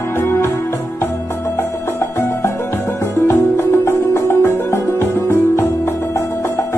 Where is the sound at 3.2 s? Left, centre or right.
Left.